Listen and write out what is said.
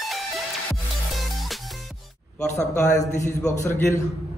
What's up guys, this is Boxer Gill.